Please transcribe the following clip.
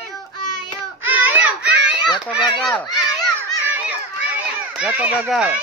Ayo, ayo, ayo. Jatuh gagal. Jatuh gagal.